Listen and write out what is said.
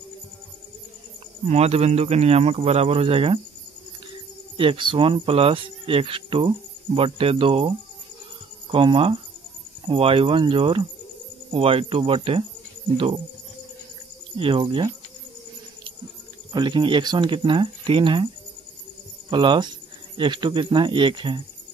मध्य बिंदु के नियामक बराबर हो जाएगा x1 plus x2 बटे 2 कॉमा y1 जोड़ y2 बटे 2, ये हो गया। और लिखेंगे x1 कितना है 3 है प्लस x2 कितना है 1 है।